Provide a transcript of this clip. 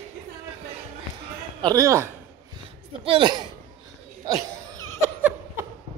Arriba. Se puede.